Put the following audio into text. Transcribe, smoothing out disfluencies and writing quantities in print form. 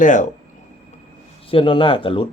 แล้วเซียนนอนนาก็หลุด